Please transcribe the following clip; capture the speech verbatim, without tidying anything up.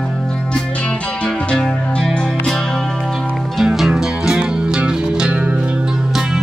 (no speech)